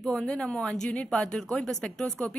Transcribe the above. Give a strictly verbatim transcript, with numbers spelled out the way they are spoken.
இப்போ வந்து நம்ம அஞ்சு யூனிட் பார்த்துருக்கோம். இப்போ ஸ்பெக்ட்ரோஸ்கோபி.